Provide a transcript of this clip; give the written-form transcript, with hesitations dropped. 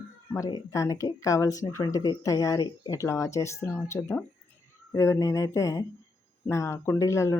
మరి దానికి కావాల్సినటువంటిది తయారీ ఎట్లా చేస్తున్నామో చూద్దాం. ఇదిగో నేనైతే నా కుండీలలో.